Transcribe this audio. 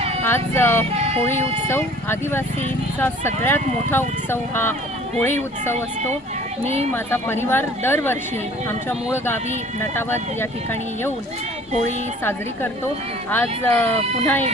आज होळी उत्सव, आदिवासींचा सगळ्यात मोठा उत्सव हा होळी उत्सव असतो. मी, माझा परिवार दरवर्षी आमच्या मूळ गावी नटावद या ठिकाणी येऊन होळी साजरी करतो. आज पुन्हा.